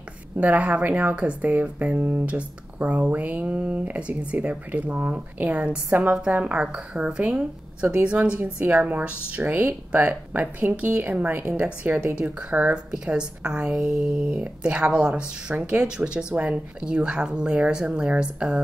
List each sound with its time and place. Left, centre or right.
0.4 s speech: centre